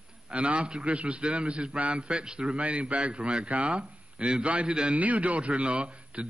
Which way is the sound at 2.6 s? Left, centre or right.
Right.